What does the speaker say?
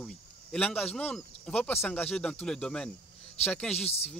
Oui. Et l'engagement, on ne va pas s'engager dans tous les domaines. Chacun juste.